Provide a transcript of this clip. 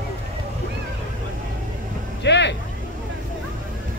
Ce?